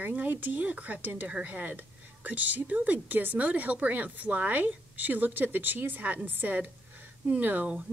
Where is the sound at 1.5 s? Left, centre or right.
Right.